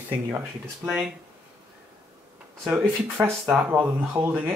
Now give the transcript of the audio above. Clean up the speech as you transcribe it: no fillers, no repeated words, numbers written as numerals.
Thing you're actually displaying. So if you press that rather than holding it,